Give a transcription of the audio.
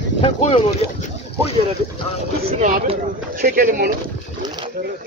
Sen koy onu oraya. Koy yere bir. Tut şunu abi. Çekelim onu.